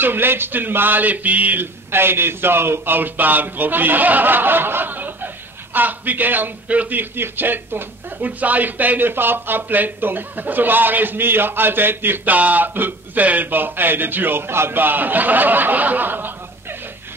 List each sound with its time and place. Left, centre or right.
0.0 s speech: right
1.9 s speech: right